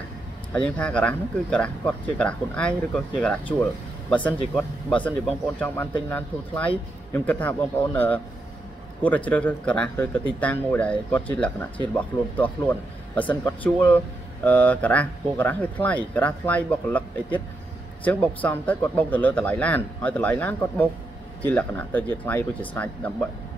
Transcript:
ហើយយើងថាការ៉ាស់ហ្នឹងគឺការ៉ាស់គាត់ជាការ៉ាស់ខ្លួនឯងឬក៏ជាការ៉ាស់ជួល។បើសិនជាបងប្អូនចង់បានទិញឡានធូរថ្លៃខ្ញុំគិតថាបងប្អូនគួរតែជ្រើសរើសការ៉ាស់ឬក៏ទីតាំងមួយដែលគាត់ជាលក្ខណៈជារបស់ខ្លួនផ្ទាល់ខ្លួន។បើសិនគាត់ជួលការ៉ាស់ព្រោះការ៉ាស់វាថ្លៃការ៉ាស់ថ្លៃបុគ្គលិកអីទៀតអញ្ចឹងបូកផ្សំទៅគាត់បូកទៅលើតម្លៃឡានហើយតម្លៃឡានគាត់បូកជាលក្ខណៈទៅជាថ្លៃរួចជាស្រេចដើម្បី។